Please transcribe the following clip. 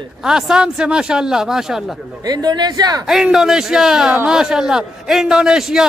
आसाम से, माशाअल्लाह माशाअल्लाह। इंडोनेशिया। इंडोनेशिया, माशाअल्लाह, इंडोनेशिया।